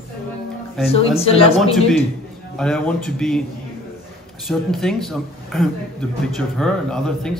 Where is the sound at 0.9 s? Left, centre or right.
Centre.